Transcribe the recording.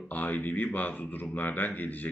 Ailevi bazı durumlardan gelecek.